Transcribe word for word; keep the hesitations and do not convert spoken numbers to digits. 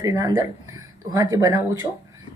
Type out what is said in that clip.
અંદર તો હું આજે બનાવું છું.